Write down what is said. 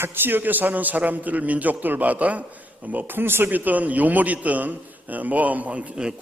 각 지역에 사는 사람들, 민족들마다 뭐 풍습이든 유물이든 뭐.